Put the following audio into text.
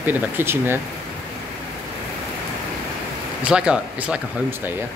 Bit of a kitchen there. It's like a homestay, yeah.